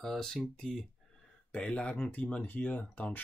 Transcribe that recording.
sind die Beilagen, die man hier dann